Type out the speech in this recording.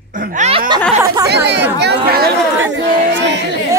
Ah, ¿qué onda?